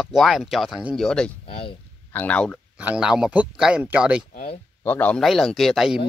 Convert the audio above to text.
Quá em cho thằng chính giữa đi. Thằng nào mà phức cái em cho đi. Bắt đầu em lấy lần kia, tại vì.